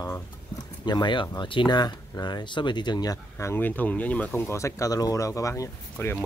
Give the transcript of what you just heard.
Nhà máy ở China. Đấy, xuất về thị trường Nhật, hàng nguyên thùng nhé, nhưng mà không có sách catalog đâu các bác nhé. Có điểm.